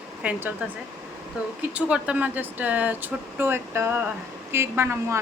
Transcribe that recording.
Fan চলতেছে। তো কিচ্ছু করতাম না, জাস্ট ছোট্ট একটা কেক বানাবো।